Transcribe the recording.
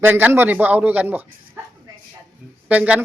แบ่งกันบ่นี่บ่เอาด้วยกันบ่ แบ่งกัน